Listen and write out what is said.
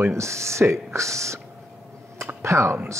£6.